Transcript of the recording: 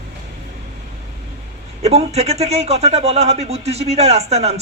এবং থেকে থেকে এই কথাটা বলা হবে, বুদ্ধিজীবীরা রাস্তা নামছে।